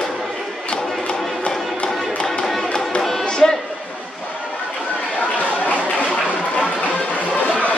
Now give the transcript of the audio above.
Set.